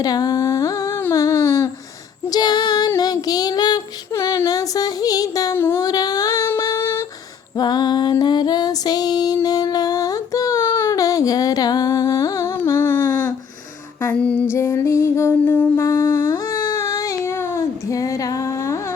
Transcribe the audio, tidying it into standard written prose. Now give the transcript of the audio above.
రామ, జానకి లక్ష్మణ సహితము రామ, వానర సేనల తోడగ రామ, అంజలి గొనుమా అయోధ్య రామ.